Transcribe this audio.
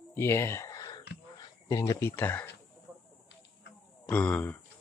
Yeah. Diring dapita.